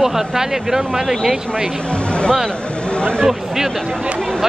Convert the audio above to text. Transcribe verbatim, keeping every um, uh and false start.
Porra, tá alegrando mais a gente, mas, mano, a torcida.